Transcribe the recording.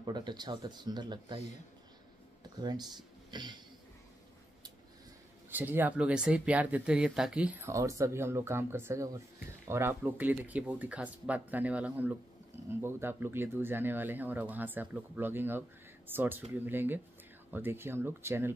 Product अच्छा होता है तो सुंदर लगता ही है। तो फ्रेंड्स चलिए आप लोग ऐसे ही प्यार देते रहिए ताकि और सभी हम लोग काम कर सके। और आप लोग के लिए देखिए बहुत ही खास बात बताने वाला हूँ। हम लोग बहुत आप लोग के लिए दूर जाने वाले हैं और वहाँ से आप लोग को ब्लॉगिंग और शॉर्ट्स वीडियो मिलेंगे। और देखिए हम लोग चैनल।